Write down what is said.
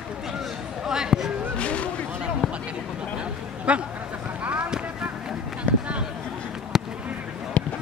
Bang.